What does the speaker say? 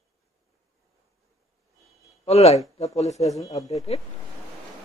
Alright, the policy has been updated.